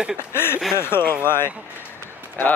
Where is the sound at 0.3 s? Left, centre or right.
Left.